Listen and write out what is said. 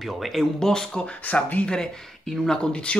Piove e un bosco sa vivere in una condizione.